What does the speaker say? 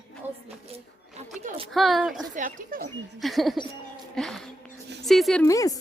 हाँ। She is your miss.